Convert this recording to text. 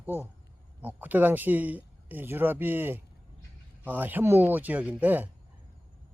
그때 당시 유럽이 현무 지역인데.